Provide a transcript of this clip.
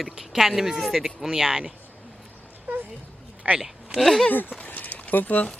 Kendimiz istedik bunu yani. Öyle. Popo.